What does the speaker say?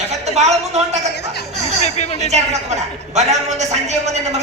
ಜಗತ್ತು ಬಹಳ ಮುಂದೆ ಹೊಂಟಾಕತ್ತ. ವಿಚಾರ ಮಾಡಕ್ ಬೇಡ. ಬರ ಮುಂದೆ ಸಂಜೆ ಮುಂದೆ.